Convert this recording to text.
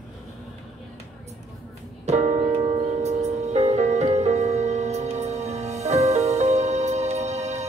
(no speech)